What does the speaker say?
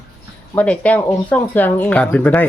บ่ได้แต่งองค์ทรงเครื่องอีหยัง อาจเป็นไปได้